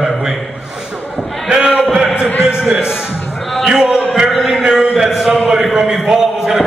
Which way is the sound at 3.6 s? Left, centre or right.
Centre.